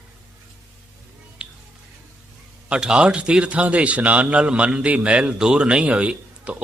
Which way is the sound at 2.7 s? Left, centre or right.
Centre.